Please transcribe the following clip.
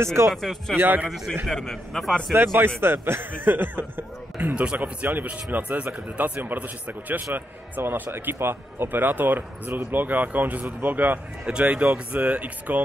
Wszystko jak teraz jeszcze internet. Na farcie step by step. To już tak oficjalnie wyszliśmy na C z akredytacją, bardzo się z tego cieszę. Cała nasza ekipa, operator z Roadbloga, Kondziu z Roadbloga, J-Dog z XCOM.